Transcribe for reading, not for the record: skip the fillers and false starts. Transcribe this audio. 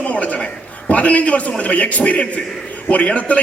உழைச்சவன், 15 வருஷம் உழைச்சவன், எக்ஸ்பீரியன்ஸ். ஒரு இடத்துல.